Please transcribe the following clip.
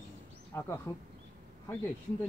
아까 흙 하기 힘든.